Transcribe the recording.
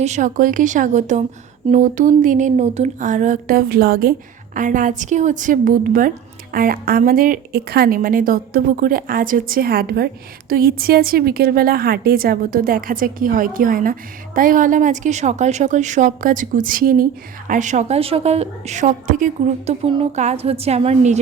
সকলকে স্বাগতম নতুন দিনে নতুন আরও একটা ভ্লগে। আর আজকে হচ্ছে বুধবার, আর আমাদের এখানে মানে দত্তপুকুরে আজ হচ্ছে হাটবার। তো ইচ্ছে আছে বিকেলবেলা হাটে যাব, তো দেখা যাক কী হয় কি হয় না। তাই ভাবলাম আজকে সকাল সকাল সব কাজ গুছিয়ে নিই। আর সকাল সকাল সব থেকে গুরুত্বপূর্ণ কাজ হচ্ছে আমার নিজের।